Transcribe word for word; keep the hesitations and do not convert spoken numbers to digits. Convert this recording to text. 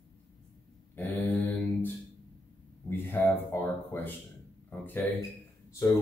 And we have our question, okay? So